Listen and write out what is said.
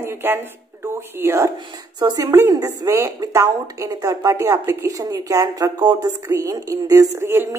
You can do here. So simply in this way, without any third-party application, you can record the screen in this Realme.